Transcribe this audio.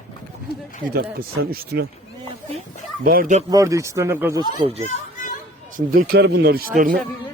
Bir dakika, sen üstüne. Bardak var da içlerine gazoz koyacağız. Şimdi döker bunlar içlerine.